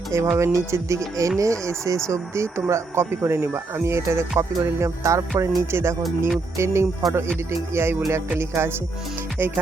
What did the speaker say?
এভাবে নিচের দিকে এনে এসে অবধি তোমরা কপি করে নিবা। আমি এটাতে কপি করে নিলাম। তারপরে নিচে দেখো new trending photo editing AI বলে একটা লেখা আছে। এইখানে।